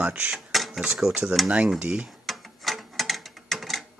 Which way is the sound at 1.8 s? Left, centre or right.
Centre.